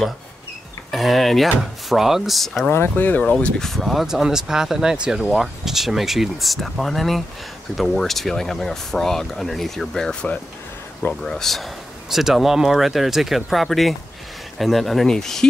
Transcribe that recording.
And yeah, frogs, ironically, there would always be frogs on this path at night, so you had to walk to make sure you didn't step on any. It's like the worst feeling, having a frog underneath your bare foot. Real gross. Sit down lawnmower right there to take care of the property. And then underneath